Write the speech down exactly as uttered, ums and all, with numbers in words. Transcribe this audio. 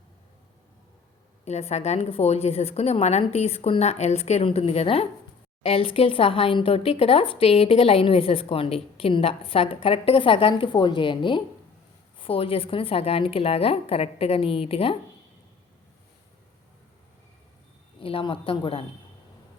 ఇలా సగానికి ఫోల్డ్ చేసేసుకుని మనం తీసుకున్న ఎల్ స్కేల్ ఉంటుంది కదా, ఎల్ స్కేల్ సహాయంతో ఇక్కడ స్ట్రేట్గా లైన్ వేసేసుకోండి. కింద సగ కరెక్ట్గా సగానికి ఫోల్డ్ చేయండి. ఫోల్డ్ చేసుకుని సగానికి ఇలాగా కరెక్ట్గా నీట్గా ఇలా మొత్తం కూడా.